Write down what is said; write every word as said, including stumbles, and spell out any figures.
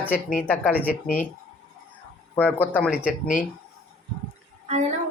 சட்னி, தக்காளி சட்னி, கொ- கொத்தமல்லி சட்னி. அதெல்லாம்.